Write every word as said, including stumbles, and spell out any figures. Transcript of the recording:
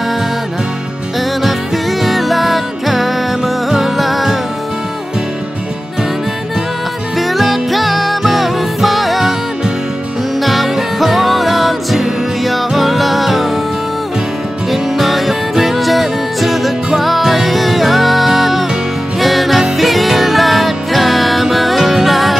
And I feel like I'm alive. I feel like I'm on fire, and I will hold on to your love. You know you're preaching to the choir, and I feel like I'm alive.